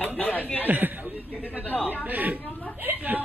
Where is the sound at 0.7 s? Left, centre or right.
Right.